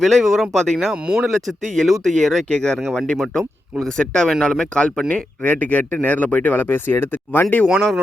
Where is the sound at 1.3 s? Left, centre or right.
Centre.